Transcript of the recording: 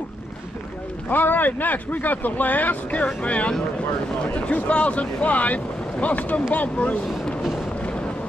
All right, next we got the last Caratvan, the 2005 custom bumpers.